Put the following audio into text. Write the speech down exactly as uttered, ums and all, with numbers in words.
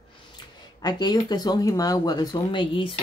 Aquellos que son jimagua, que son mellizos.